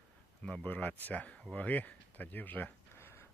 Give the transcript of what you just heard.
Набиратися ваги, тоді вже.